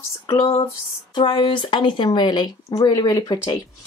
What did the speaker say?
gloves, throws, anything really. Really, really pretty.